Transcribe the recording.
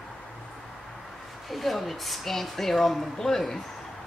You go a bit scant there on the blue.